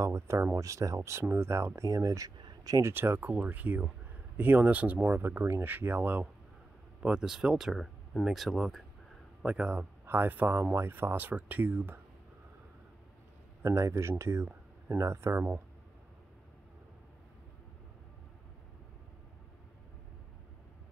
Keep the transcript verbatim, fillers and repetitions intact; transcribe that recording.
With thermal just to help smooth out the image, change it to a cooler hue. The hue on this one's more of a greenish yellow, but with this filter, it makes it look like a high F O M white phosphor tube, a night vision tube, and not thermal.